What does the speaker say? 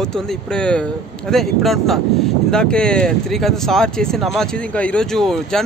అవుతుంది. ఇప్పుడే అదే ఇప్పుడు అంటున్నా, ఇందాకే 3 కదా సార్ చేసి నమాజ్ చేసి ఇంకా ఈరోజు.